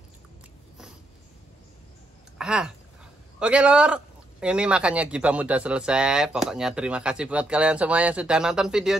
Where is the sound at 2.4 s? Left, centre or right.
Centre.